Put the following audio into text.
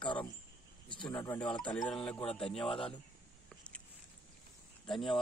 సహకారం ఇస్తున్నటువంటి వాళ్ళ తల్లిదండ్రులకు కూడా ధన్యవాదాలు.